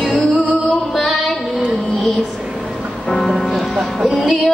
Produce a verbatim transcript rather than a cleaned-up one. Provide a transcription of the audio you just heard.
To my knees in the